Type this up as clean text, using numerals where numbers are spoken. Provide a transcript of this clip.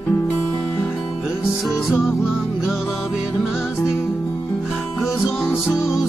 Qızsız oğlan qala bilməzdi, qız onsuz.